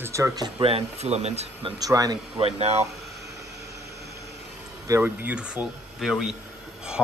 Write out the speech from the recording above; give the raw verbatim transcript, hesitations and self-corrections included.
Turkish brand filament. I'm trying it right now. Very beautiful, very